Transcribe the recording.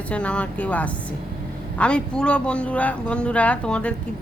আমার কেউ আসছে। আমি পুরো বন্ধুরা তোমাদের কি।